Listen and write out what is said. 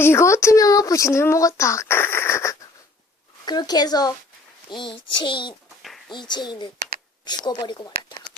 그리고 투명한 포션을 먹었다. 그렇게 해서 이 제이는 죽어버리고 말았다.